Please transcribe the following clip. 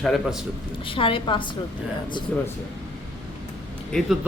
5.5 রতি। 5.5 রতি। হ্যাঁ, বুঝতে পারছি। এই তো।